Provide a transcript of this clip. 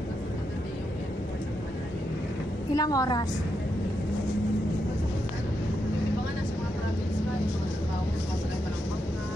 Kasi dati yung airport ng malayo. Ilang oras? Yung iba nga nasa mga province pa, yung mga trabaho, sumasakay pa ng bangka.